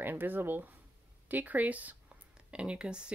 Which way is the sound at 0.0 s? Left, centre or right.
Right.